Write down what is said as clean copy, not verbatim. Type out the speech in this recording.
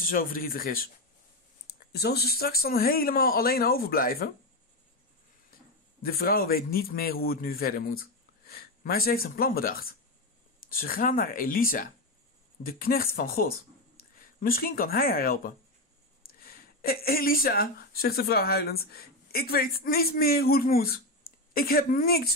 Ze zo verdrietig is. Zal ze straks dan helemaal alleen overblijven? De vrouw weet niet meer hoe het nu verder moet. Maar ze heeft een plan bedacht. Ze gaan naar Elisa, de knecht van God. Misschien kan hij haar helpen. Elisa, zegt de vrouw huilend, ik weet niet meer hoe het moet. Ik heb niks.